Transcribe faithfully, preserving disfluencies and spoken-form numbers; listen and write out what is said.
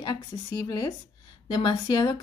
Accesibles, demasiado.